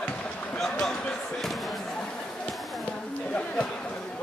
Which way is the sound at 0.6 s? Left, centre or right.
Centre.